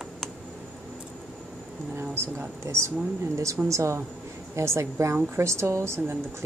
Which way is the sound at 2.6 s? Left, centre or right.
Right.